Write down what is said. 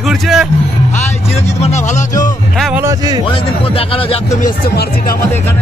ঘুরছে। হাই চিরঞ্জিত মান্না, ভালো আছো? হ্যাঁ ভালো আছি। অনেকদিন পর দেখালো, যাক তুমি এসছো মার্কেটে আমাদের এখানে।